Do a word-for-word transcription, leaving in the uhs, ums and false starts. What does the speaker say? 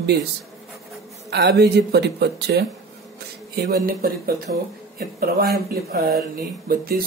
Base, આ બે જે પરિપથ છે એ બંને પરિપથો એ પ્રવાહ એમ્પ્લીફાયરની બધી.